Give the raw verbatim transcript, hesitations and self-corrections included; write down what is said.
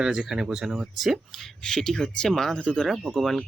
যেখানে বোঝানো হচ্ছে সেটি হচ্ছে মা ধাতু দ্বারা ভগবান।